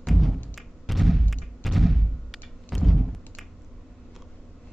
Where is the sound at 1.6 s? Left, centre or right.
Centre.